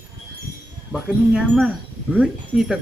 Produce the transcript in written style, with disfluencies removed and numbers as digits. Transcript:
Baka nung nyama. Uy, ngita.